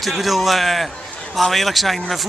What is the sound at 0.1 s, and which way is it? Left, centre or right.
A man's voice, centre.